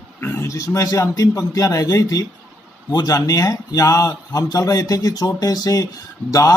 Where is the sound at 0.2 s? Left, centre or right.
Left.